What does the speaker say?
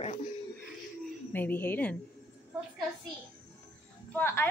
Maybe Hayden. Let's go see. But I